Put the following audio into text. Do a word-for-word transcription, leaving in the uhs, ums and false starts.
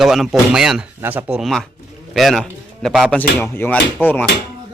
Gawa ng porma yan. Nasa porma. Ayan o. Napapansin nyo, yung ating porma.